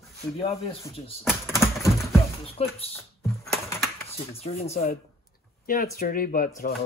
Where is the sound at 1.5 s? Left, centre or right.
Centre.